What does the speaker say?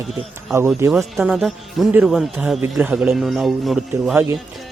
ಹಾಗೂ ದೇವಸ್ಥಾನದ ಮುಂದಿರುವಂತಹ ವಿಗ್ರಹಗಳನ್ನು ನಾವು ನೋಡುತ್ತಿರುವ ಹಾಗೆ.